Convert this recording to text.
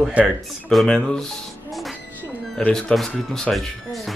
Hz. Pelo menos era isso que estava escrito no site.